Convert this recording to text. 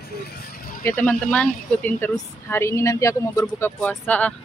Oke teman-teman, ikutin terus hari ini, nanti aku mau berbuka puasa.